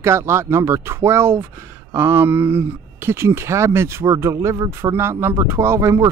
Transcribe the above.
Got lot number 12. Kitchen cabinets were delivered for lot number 12 and were